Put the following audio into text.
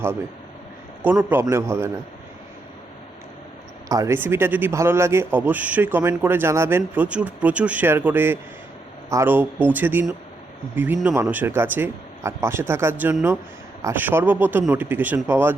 হবে, কোনো প্রবলেম হবে না। আর রেসিপিটা যদি ভালো লাগে অবশ্যই কমেন্ট করে জানাবেন, প্রচুর প্রচুর শেয়ার করে আরও পৌঁছে দিন বিভিন্ন মানুষের কাছে। আর পাশে থাকার জন্য আর সর্বপ্রথম নোটিফিকেশান পাওয়ার।